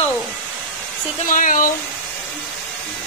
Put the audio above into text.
See you tomorrow.